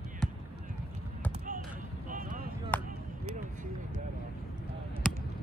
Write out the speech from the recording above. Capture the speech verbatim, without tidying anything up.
We don't see them that often.